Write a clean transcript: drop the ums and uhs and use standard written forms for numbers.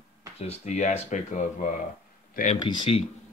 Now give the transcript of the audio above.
Just the aspect of the MPC.